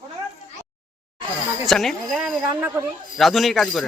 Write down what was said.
এখানে এখানে আমি রান্না করি। রাঁধুনির কাজ করেন।